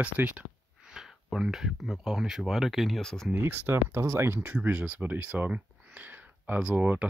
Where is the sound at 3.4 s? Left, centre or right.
Right.